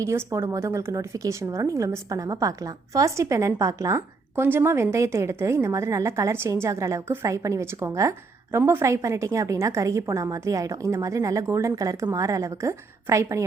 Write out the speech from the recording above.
Videos போடும்போது உங்களுக்கு notification வரும், நீங்களும் மிஸ் பண்ணாமல் பார்க்கலாம். ஃபர்ஸ்ட் டிப் என்னன்னு பார்க்கலாம். கொஞ்சமாக வெந்தயத்தை எடுத்து இந்த மாதிரி நல்லா கலர் சேஞ்ச் ஆகிற அளவுக்கு ஃப்ரை பண்ணி வச்சுக்கோங்க. ரொம்ப ஃப்ரை பண்ணிட்டீங்க அப்படின்னா கருகி போன மாதிரி ஆகிடும். இந்த மாதிரி நல்லா கோல்டன் கலருக்கு மாற அளவுக்கு ஃப்ரை பண்ணி.